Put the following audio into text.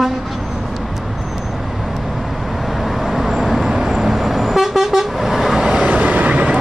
(no speech)